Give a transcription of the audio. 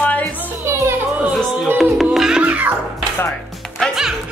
What is this deal? Sorry.